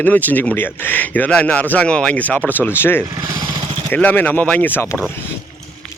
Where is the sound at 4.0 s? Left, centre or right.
Left.